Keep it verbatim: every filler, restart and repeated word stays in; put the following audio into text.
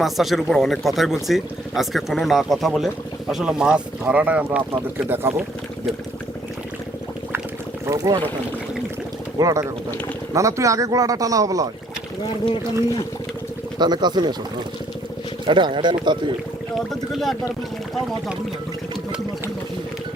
মাছ চাষের উপর অনেক কথাই বলছি, আজকে কোনো না কথা বলে আসলে মাছ ধরাটাই আমরা আপনাদেরকে দেখাবো। দেখুন গোড়াটা টানো, গোড়াটা কাকু টানো। না না তুই আগে গোড়াটা টানা হবে লয়, টানে কাছে নিয়ে এসো। হ্যাঁ এটা এটা তা তুই অর্ধেক করলে একবার তাও মাছ যাবই না, মাছ খালি মাছ।